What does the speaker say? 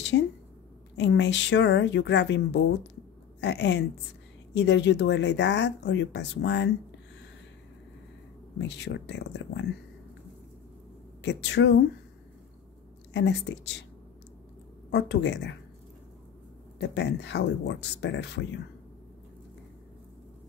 And make sure you grab in both ends. Either you do it like that or you pass one. Make sure the other one get through and stitch, or together, depend how it works better for you.